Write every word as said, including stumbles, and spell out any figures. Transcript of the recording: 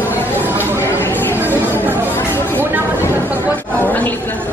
Una ko sa pagkot ang likas.